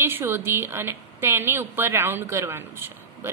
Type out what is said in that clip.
શોધી અને તેની ઉપર રાઉન્ડ કરવાનું છે.